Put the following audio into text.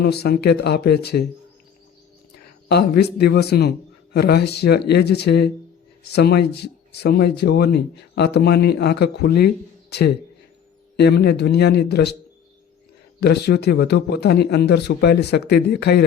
સંકેત આપે છે. આ 20 દિવસનું રહસ્ય એ જ છે, સમય જેઓની આત્માની આંખ ખુલી છે, એમને દુનિયાની દ્રશ્યોથી વધુ પોતાની અંદર છુપાયેલી શક્તિ દેખાઈ.